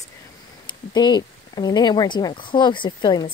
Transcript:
They weren't even close to filling this.